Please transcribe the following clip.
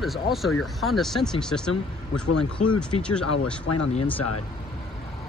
Is also your Honda sensing system, which will include features I will explain on the inside.